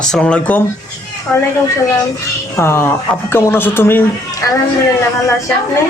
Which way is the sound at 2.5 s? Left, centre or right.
Left.